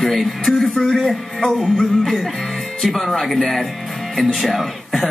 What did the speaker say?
Grade. Tutti frutti, oh Rudy. Keep on rocking, Dad. In the shower.